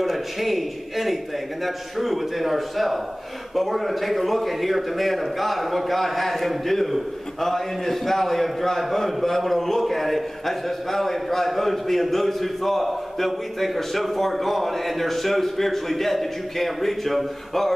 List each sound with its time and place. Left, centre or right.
0.0 s a man's voice: centre